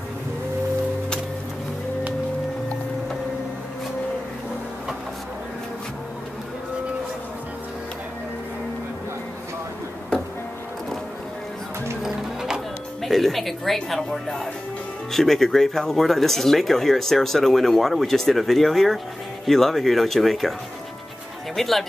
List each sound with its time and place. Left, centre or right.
12.0 s music: centre
13.0 s speech: centre
21.5 s speech: centre